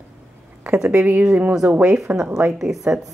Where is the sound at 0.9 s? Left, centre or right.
Right.